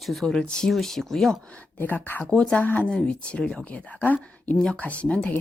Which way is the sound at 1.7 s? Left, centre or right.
Left.